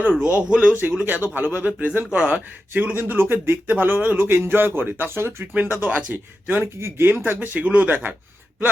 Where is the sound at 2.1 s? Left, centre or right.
Centre.